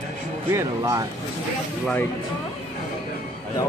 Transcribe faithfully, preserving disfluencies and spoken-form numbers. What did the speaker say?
We had a lot. Like the